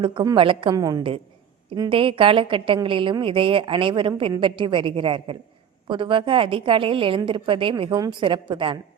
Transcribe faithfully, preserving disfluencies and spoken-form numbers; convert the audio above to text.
கொடுக்கும் வழக்கம் உண்டு. இன்றைய காலகட்டங்களிலும் இதை அனைவரும் பின்பற்றி வருகிறார்கள். பொதுவாக அதிகாலையில் எழுந்திருப்பதே மிகவும் சிறப்பு தான்.